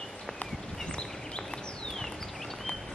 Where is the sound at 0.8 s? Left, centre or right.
Left.